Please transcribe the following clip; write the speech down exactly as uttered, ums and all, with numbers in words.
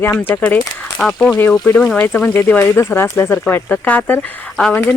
आमच्याकडे अ, पोहे उपीट बनवायचं म्हणजे दिवाळी दसरा असल्यासारखं वाटतं. का तर अ, म्हणजे.